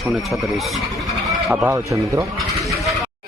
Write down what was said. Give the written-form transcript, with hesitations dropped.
136 આ ભાવ છે મિત્રો.